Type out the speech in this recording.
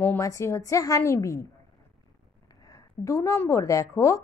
মৌমাছি হচ্ছে হানিবি। 2 নম্বর দেখো।